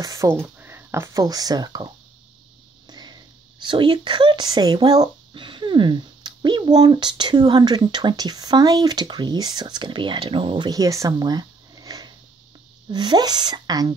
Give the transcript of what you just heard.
A full circle. So you could say, well, we want 225 degrees, so it's going to be, I don't know, over here somewhere. This angle.